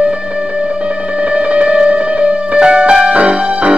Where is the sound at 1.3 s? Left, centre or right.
Right.